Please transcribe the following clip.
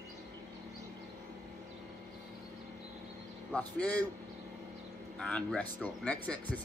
Last few, and rest up. Next exercise.